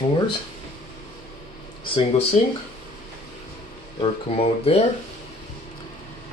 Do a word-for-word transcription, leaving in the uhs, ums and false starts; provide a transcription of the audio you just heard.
Floors, single sink, or commode there.